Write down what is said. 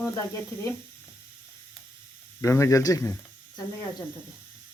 Onu da getireyim. Benimle gelecek mi? Sen de geleceksin tabii.